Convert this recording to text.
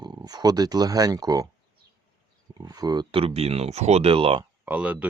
Входить легенько в турбіну, входила, але до.